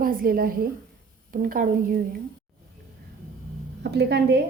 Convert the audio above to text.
भाजलेला आहे, आपण काढून घेऊया. आपले कांदे.